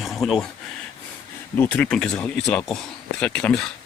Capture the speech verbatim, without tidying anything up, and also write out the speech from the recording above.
요거 누구 드릴 분 계속 있어갖고 이렇게 갑니다.